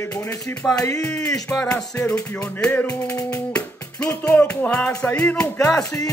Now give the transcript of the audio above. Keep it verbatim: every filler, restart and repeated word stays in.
Chegou nesse país para ser o pioneiro, lutou com raça e nunca se